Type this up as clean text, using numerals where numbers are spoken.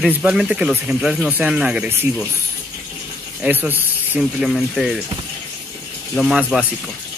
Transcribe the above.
Principalmente que los ejemplares no sean agresivos. Eso es simplemente lo más básico.